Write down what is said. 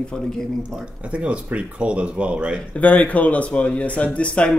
For the gaming part. I think it was pretty cold as well, right? Very cold as well, yes. At this time